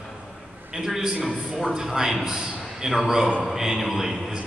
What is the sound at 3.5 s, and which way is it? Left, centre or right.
Speech, centre.